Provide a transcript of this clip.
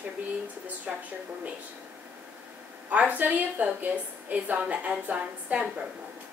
Contributing to the structure formation. Our study of focus is on the enzyme stem growth moment.